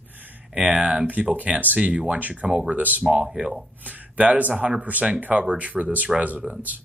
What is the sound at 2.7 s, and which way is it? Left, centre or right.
Speech, right.